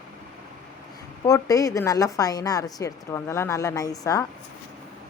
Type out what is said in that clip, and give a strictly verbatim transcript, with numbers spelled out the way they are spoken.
போட்டு இது நல்லா ஃபைனாக அரைச்சி எடுத்துகிட்டு வந்தாலும் நல்லா நைஸாக.